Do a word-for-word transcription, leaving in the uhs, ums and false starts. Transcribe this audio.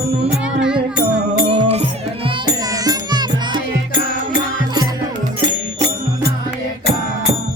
నాయక.